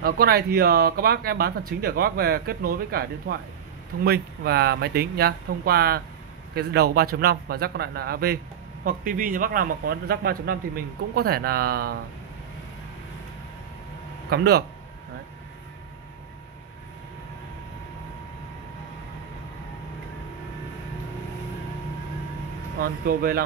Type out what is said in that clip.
Con này thì các bác em bán phần chính để các bác về kết nối với cả điện thoại thông minh và máy tính nhá, thông qua cái đầu 3.5 và jack còn lại là AV. Hoặc tivi nhà bác nào mà có jack 3.5 thì mình cũng có thể là cắm được. Đấy. Onkyo V5.